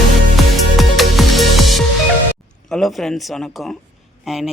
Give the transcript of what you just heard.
Hello friends, வணக்கம். நான்.